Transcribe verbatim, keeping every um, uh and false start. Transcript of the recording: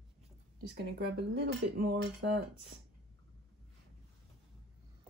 Just gonna grab a little bit more of that.